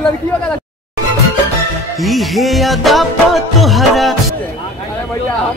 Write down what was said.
लड़कियों का। इहे अदा पा तोहरा। अरे भैया।